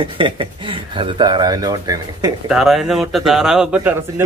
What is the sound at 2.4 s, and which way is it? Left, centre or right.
Speech, centre.